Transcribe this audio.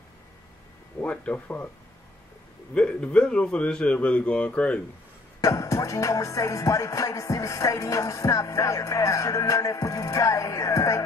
What the fuck? The visual for this shit really going crazy. Torching your Mercedes while they play this in the stadium, it's not fair. You should've learned that before you got here. Fake.